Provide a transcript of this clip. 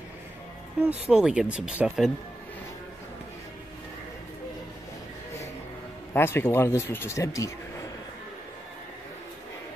Well, slowly getting some stuff in. Last week a lot of this was just empty.